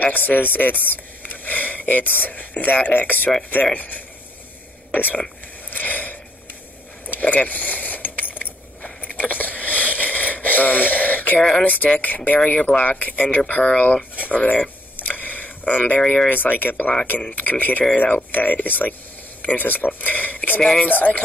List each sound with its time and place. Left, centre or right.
0.0 s speech: left
5.7 s a sound: left
7.1 s vehicle: left
7.4 s a sound: left
11.3 s speech: centre
11.6 s speech: left
12.5 s speech: left
15.0 s a sound: left
16.3 s speech: left